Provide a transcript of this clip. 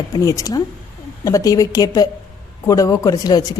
பண்ணி வச்சுக்கலாம். நம்ம தேவைக்கேற்ப கூடவோ குறைச்சில வச்சுக்கலாம்.